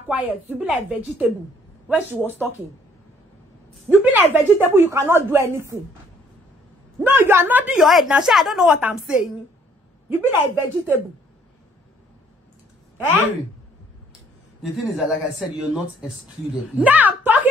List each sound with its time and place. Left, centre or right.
0.1 s a woman's voice: centre
3.8 s speech: centre
7.0 s a woman's voice: centre
14.6 s a woman's voice: centre